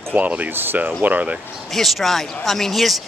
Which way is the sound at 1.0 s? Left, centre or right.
Right.